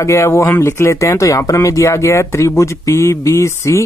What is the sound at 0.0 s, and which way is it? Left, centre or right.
Speech, left.